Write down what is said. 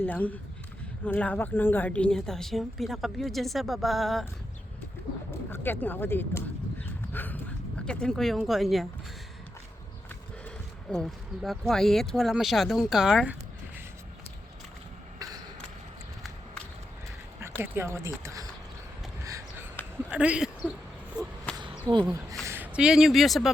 Lang. Ang lawak ng garden niya. Tapos yung pinaka-view dyan sa baba. Akyat nga ako dito. Akyatin ko yung kuha niya. Oh, ba quiet? Wala masyadong car. Akyat nga ako dito. Aray. Oh. So yan yung view sa baba.